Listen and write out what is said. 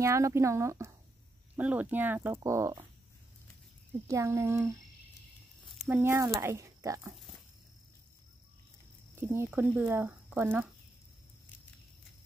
ยาวเนาะพี่น้องเนาะ มันโหลดยาก แล้วก็อีกอย่างหนึ่งมันยาวหลาย กะทีนี้คนเบื่อก่อนเนาะ